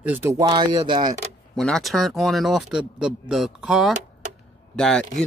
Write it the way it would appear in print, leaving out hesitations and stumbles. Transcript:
is the wire that when I turn on and off the car, that, you